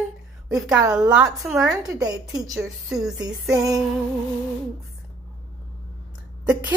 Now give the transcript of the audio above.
We've got a lot to learn today, Teacher Susie sings. The